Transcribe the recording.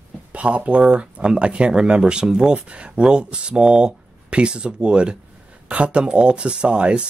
Poplar, I can't remember, some real, real small pieces of wood, cut them all to size.